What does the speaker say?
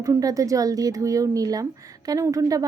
উঠোনটা তো জল দিয়ে ধুয়েও নিলাম, কেন উঠোনটা।